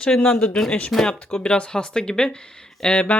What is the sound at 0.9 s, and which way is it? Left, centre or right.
Speech, centre.